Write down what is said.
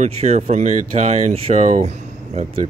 Rich here from the Italian Show at the